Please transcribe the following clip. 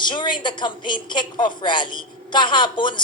During the campaign kick-off rally kahapon.